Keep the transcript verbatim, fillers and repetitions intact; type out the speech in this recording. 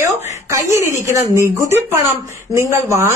കയ്യിലിരിക്കുന്ന നികുതി പണം നിങ്ങൾ വാ.